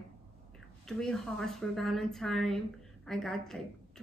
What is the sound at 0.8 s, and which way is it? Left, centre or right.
A woman's voice, centre.